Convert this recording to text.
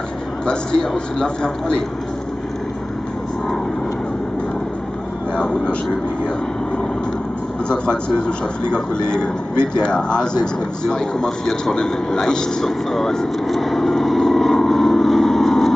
Bastier aus La Ferte-Allee. Ja, wunderschön wie hier. Unser französischer Fliegerkollege mit der A6M 2,4 Tonnen leicht.